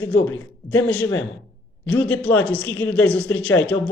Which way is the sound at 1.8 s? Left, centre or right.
Centre.